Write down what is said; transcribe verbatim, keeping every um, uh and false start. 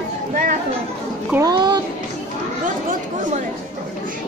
Daj na to. Klud. Good, good, good, more.